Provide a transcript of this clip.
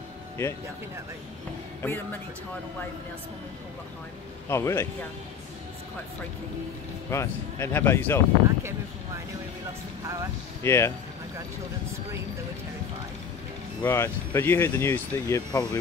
Yeah. Definitely. We had a mini tidal wave in our swimming pool at home. Oh, really? Yeah. It's quite freaky. Right. And how about yourself? I came in from Wainui, we lost the power. Yeah. My grandchildren screamed, they were terrified. Yeah. Right. But you heard the news that you probably